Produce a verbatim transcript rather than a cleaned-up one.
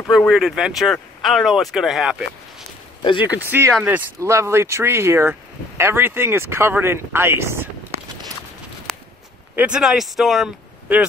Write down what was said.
Super weird adventure. I don't know what's gonna happen. As you can see on this lovely tree here, everything is covered in ice. It's an ice storm. There's